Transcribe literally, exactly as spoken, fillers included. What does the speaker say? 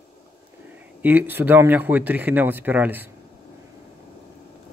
И сюда у меня ходит трихинелла спиралис.